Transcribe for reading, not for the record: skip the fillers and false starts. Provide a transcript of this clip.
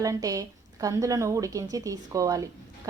అంటే కందులను ఉడికించి తీసుకోవాలి.